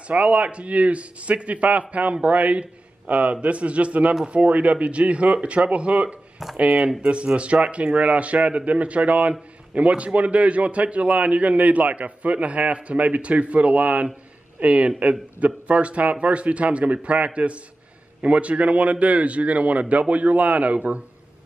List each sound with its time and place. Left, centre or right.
0.1 s a man's voice: right
3.3 s a man's voice: right